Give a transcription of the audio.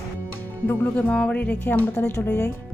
ডুগলুকে মামা বাড়ি রেখে আমরা তাহলে চলে যাই।